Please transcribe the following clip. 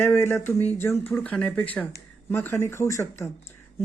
त्यावेळेला तुम्ही junk food खाण्यापेक्षा मखाणे खाऊ शकता.